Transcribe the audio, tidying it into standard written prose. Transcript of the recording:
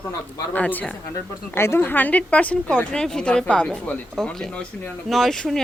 আচ্ছা, একদম 100% কটনের ভিতরে পাবেন। ওকে, 999।